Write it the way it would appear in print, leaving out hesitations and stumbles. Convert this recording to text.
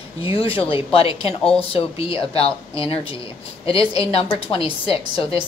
Usually, but it can also be about energy. It is a number 26, so this